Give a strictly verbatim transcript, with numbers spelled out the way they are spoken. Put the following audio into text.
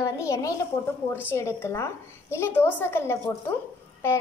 வந்து எண்ணெயில் போட்டு பொரிச்சு எடுக்கலாம், இல்லை தோசைக்கல்லில் போட்டும்.